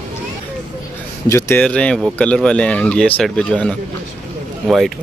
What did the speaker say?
जो तैर रहे हैं वो कलर वाले हैं एंड ये साइड पे जो है ना वाइट।